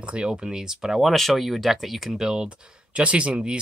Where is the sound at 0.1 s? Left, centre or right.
Right.